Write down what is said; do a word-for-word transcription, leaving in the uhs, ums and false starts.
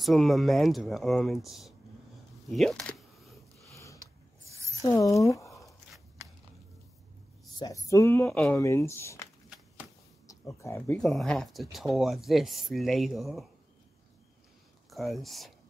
Satsuma mandarin orange. Yep. So, Satsuma orange. Okay, we're gonna have to tour this later, 'cause